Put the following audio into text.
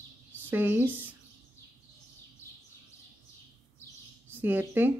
6, 7.